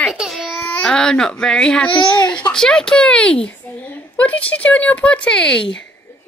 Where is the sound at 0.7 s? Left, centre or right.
Left.